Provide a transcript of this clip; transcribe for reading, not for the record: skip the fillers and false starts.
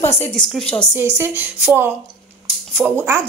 Say the scripture say for how.